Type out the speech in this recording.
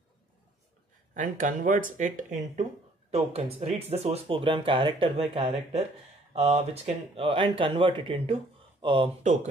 And converts it into tokens, reads the source program character by character, which can and convert it into tokens.